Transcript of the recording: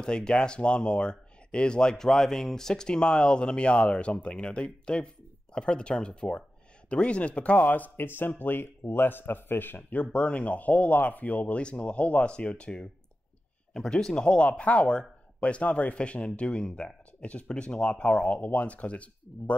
With a gas lawnmower is like driving 60 miles in a Miata or something. You know, I've heard the terms before. The reason is because it's simply less efficient. You're burning a whole lot of fuel, releasing a whole lot of CO2, and producing a whole lot of power, but it's not very efficient in doing that. It's just producing a lot of power all at once because it's